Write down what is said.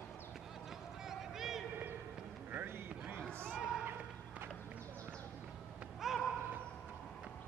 Ready, drills.